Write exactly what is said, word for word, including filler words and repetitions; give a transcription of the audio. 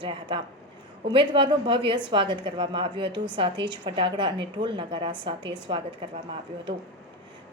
રહ્યા હતા. ઉમેદવારનું ભવ્ય સ્વાગત કરવામાં આવ્યું હતું, સાથે જ ફટાકડા અને ઢોલ નગારા સાથે સ્વાગત કરવામાં આવ્યું હતું.